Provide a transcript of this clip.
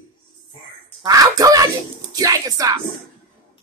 I'm coming at you, Dragon Style.